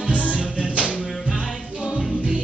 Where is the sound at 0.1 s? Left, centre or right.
Left.